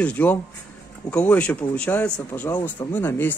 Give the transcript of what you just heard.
Ждем. У кого еще получается, пожалуйста, мы на месте.